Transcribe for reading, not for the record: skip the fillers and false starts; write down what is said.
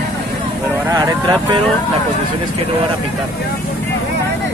Bueno, van a dejar entrar, pero la condición es que no van a pitar.